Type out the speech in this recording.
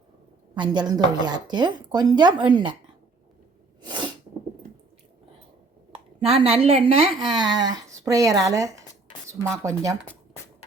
மஞ்சளும் தூவியாச்சு. கொஞ்சம் எண்ணெய், நான் நல்லெண்ணெய் ஸ்ப்ரேயரால் சும்மா கொஞ்சம்.